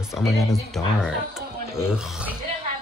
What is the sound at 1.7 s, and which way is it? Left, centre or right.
Speech, centre.